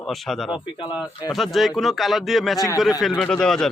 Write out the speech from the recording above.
অসাধারণ। Coffee colour, অর্থাৎ যে কোনো কালার দিয়ে ম্যাচিং করে হেলমেটও দেওয়া যাবে।